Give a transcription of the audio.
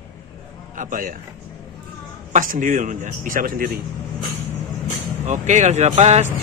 apa ya, pas sendiri teman-teman ya, bisa pas sendiri. Oke, kalau sudah pas,